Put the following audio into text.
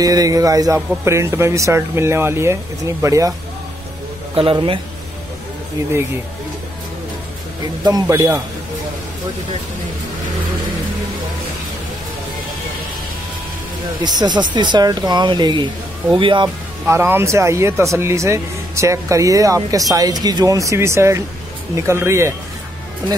ये देखिए गाइस, आपको प्रिंट में भी शर्ट मिलने वाली है, इतनी बढ़िया कलर में। ये देखिए एकदम बढ़िया। इससे सस्ती शर्ट कहाँ मिलेगी, वो भी आप आराम से आइए, तसल्ली से चेक करिए, आपके साइज की जोन सी भी शर्ट निकल रही है अपने।